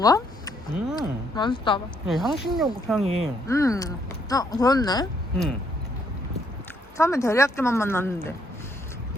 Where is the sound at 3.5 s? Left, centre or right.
Centre.